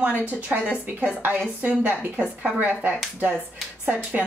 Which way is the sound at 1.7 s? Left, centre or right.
Right.